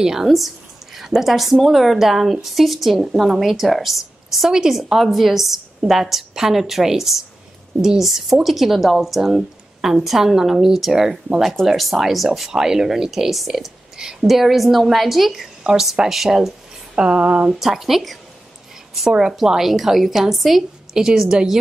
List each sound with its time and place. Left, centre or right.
0.0 s a woman's voice: centre
16.9 s a woman's voice: centre
17.5 s a woman's voice: centre